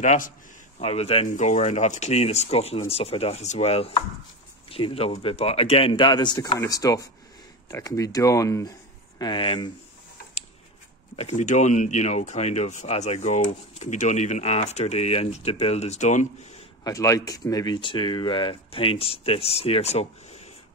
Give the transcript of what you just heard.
That I will then go around. I have to clean the scuttle and stuff like that as well, clean it up a bit. But again, that is the kind of stuff that can be done. That can be done, you know, kind of as I go. It can be done even after the build is done. I'd like maybe to paint this here. So.